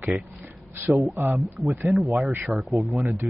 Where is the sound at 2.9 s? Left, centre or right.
Right.